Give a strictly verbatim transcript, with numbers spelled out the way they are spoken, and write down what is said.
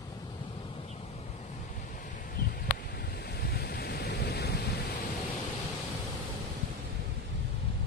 (no speech)